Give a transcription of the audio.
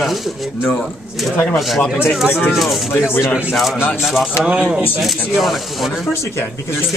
No. We're talking about swapping stickers. We don't out and swap them. You see on a corner? Of course you can, because you